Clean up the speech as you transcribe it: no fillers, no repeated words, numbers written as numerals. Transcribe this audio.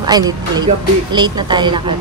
Ay, hindi late. Late na tayo.